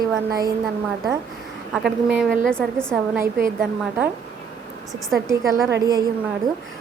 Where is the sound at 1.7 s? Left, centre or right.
Centre.